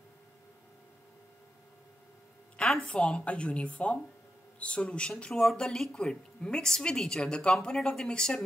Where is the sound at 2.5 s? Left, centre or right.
Centre.